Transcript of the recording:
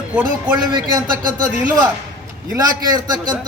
ಕೊಡುಕೊಳ್ಳುವಿಕೆ ಅಂತಕ್ಕಂಥದ್ದು ಇಲ್ವಾ? ಇಲಾಖೆ ಇರ್ತಕ್ಕಂಥ.